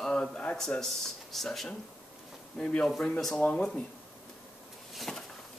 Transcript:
Access session, maybe I'll bring this along with me.